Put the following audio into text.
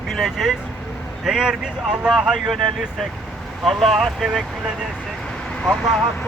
Bileceğiz. Eğer biz Allah'a yönelirsek, Allah'a tevekkül edersek, Allah'a